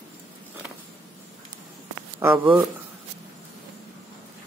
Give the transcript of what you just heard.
अब।